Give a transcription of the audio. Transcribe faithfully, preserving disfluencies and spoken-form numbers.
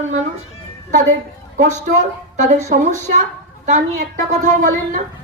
মানুষ, তাদের কষ্ট, তাদের সমস্যা, তা নিয়ে একটা কথাও বলেন না।